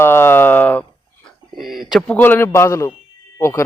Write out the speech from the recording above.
చెప్పుకోలేని బాధలు. ఒక.